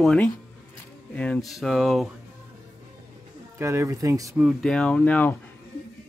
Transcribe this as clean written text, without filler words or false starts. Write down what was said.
20, and so got everything smoothed down. Now,